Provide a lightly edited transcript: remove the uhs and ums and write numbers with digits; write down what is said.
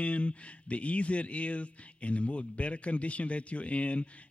In, the easier it is, and the more better condition that you're in.